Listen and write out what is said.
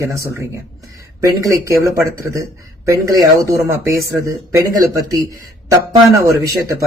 என்ன சொல்றீங்க? பெண்களை கேவலப்படுத்துறது, பெண்களை அவதூறமா பேசுறது, பெண்களை பத்தி தப்பான ஒரு விஷயத்தை.